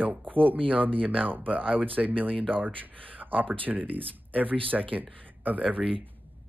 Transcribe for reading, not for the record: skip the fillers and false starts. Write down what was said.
Don't quote me on the amount, but I would say million-dollar opportunities every second of every